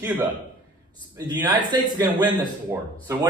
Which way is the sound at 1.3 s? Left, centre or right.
Centre.